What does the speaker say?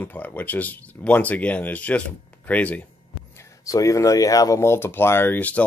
Input, which is, once again, is just crazy. So even though you have a multiplier, you still